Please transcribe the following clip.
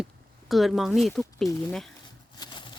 เกิดหม่องนี้ทุกปีแหม